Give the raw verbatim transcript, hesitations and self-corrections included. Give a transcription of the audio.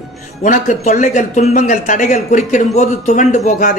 உனக்கு தொல்லைகள், துன்பங்கள், தடைகள் குறுக்கிடும் போது துவண்டு போகாதே.